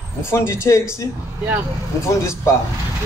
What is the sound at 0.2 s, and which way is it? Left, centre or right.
Speech, left.